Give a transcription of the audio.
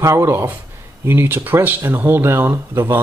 Powered off, you need to press and hold down the volume.